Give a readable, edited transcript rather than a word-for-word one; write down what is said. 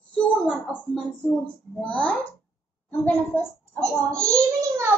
Soon one of Monsoon's World. I'm gonna first of all. It's evening.